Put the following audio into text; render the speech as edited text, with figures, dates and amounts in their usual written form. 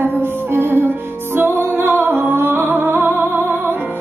Ever felt so long.